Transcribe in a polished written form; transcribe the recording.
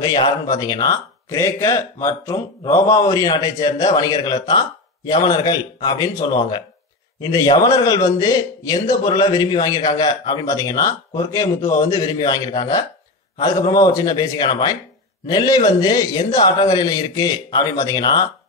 யாருன்னு பார்த்தீங்கன்னா கிரேக்க மற்றும் ரோமாபுரி நாட்டை சேர்ந்த வணிகர்களை தான் யவனர்கள் அப்படின்னு சொல்லுவாங்க. இந்த யவனர்கள் வந்து எந்த பொருளை விரும்பி வாங்கியிருக்காங்க அப்படின்னு பார்த்தீங்கன்னா கொற்கை முத்துவை வந்து விரும்பி வாங்கியிருக்காங்க. அதுக்கப்புறமா ஒரு சின்ன பேசிக்கான பாயிண்ட், நெல்லை வந்து எந்த ஆற்றங்கரையில இருக்கு அப்படின்னு பார்த்தீங்கன்னா